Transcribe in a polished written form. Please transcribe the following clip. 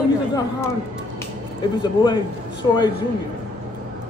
If it's a boy, Soy Jr.